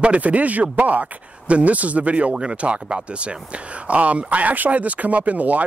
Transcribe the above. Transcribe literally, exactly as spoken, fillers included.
But if it is your buck, then this is the video we're gonna talk about this in. Um, I actually had this come up in the live.